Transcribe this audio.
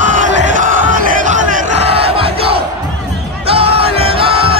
Dale, dale, dale, rebaño. Dale, dale.